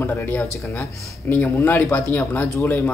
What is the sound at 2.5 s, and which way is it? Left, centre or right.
Speech, left.